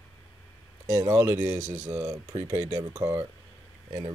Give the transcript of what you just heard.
And all it is is a prepaid debit card. And the